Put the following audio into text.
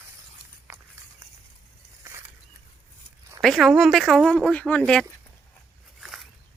ไปเข้าฮ่ม ไปเข้าฮ่ม โอ้ย ฮ้อนแดด